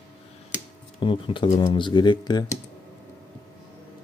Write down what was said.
Bunu puntalamamız gerekli.